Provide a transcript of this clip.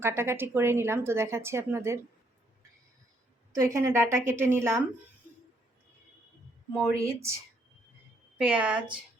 কাটাকাটি করে নিলাম, তো দেখাচ্ছি আপনাদের। তো এখানে ডাটা কেটে নিলাম, মরিচ, পেঁয়াজ।